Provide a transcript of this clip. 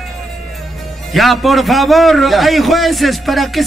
Ya, por favor, ya. Hay jueces para que